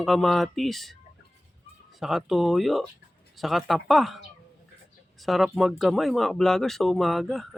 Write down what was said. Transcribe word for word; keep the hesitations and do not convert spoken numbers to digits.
Kamatis, saka toyo, saka tapa. Sarap magkamay mga vlogger sa umaga.